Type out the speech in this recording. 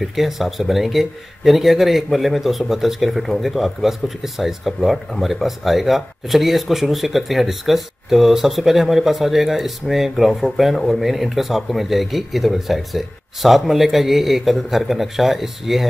Feet के हिसाब से बनेंगे, यानी कि अगर एक मरले में 272 स्क्वायर फीट होंगे तो आपके पास कुछ इस साइज़ का प्लॉट हमारे पास आएगा। तो चलिए इसको शुरू से करते हैं डिस्कस। तो सबसे पहले हमारे पास आ जाएगा इसमें ground floor plan और मेन एंट्रेंस आपको मिल जाएगी इधर वाली साइड से। 7 मरले का ये एक अदद घर का नक्शा ये है।